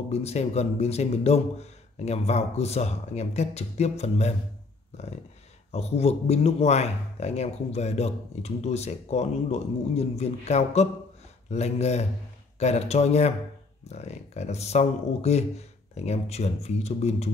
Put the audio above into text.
Bến xe gần bến xe miền Đông, anh em vào cơ sở anh em test trực tiếp phần mềm. Đấy. Ở khu vực bên nước ngoài thì anh em không về được thì chúng tôi sẽ có những đội ngũ nhân viên cao cấp lành nghề cài đặt cho anh em. Đấy, cài đặt xong ok thì anh em chuyển phí cho bên chúng.